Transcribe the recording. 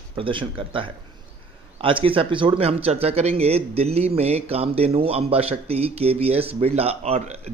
प्रदर्शन करता है। आज के इस एपिसोड में हम चर्चा करेंगे दिल्ली में कामधेनु, अंबा शक्ति, KVS, Birla और